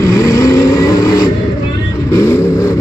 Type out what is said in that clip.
Ryan.